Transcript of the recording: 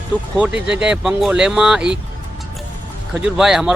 તું ખોટી જગ્યાએ પંગો લેમાં. ઈ ખજૂરભાઈ અમારો.